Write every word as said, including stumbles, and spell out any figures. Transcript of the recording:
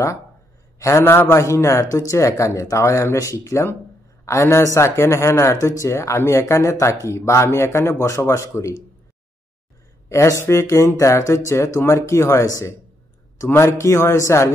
হেনা বা হিনা অর্থ হচ্ছে এখানে। তাহলে আমরা শিখলাম আয়না সাকেন হেনা অর্থ হচ্ছে আমি এখানে থাকি বা আমি এখানে বসবাস করি। এশফিক ইনতা অর্থ হচ্ছে তোমার কি হয়েছে। তোমার কি হয়েছে আরবি।